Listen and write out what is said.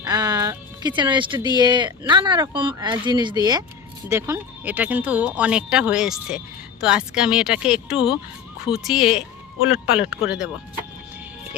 Kitchen West দিয়ে, নানা রকম জিনিস দিয়ে। দেখুন এটা কিন্তু অনেকটা হয়ে এসছে। তো আজকে আমি এটাকে একটু খুঁচিয়ে ওলট পালট করে দেব।